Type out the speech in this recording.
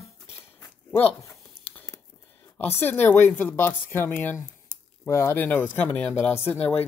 Well, I was sitting there waiting for the box to come in. Well, I didn't know it was coming in, but I was sitting there waiting.